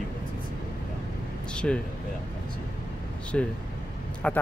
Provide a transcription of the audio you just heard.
我支持我这样，是非常感谢。是。